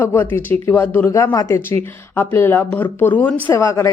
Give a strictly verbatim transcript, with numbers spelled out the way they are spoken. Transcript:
भगवतीची किंवा दुर्गा मातेची आपल्याला भरभरून सेवा करायची.